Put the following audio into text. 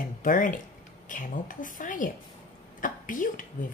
And burn it. Camel poo fire. A built with.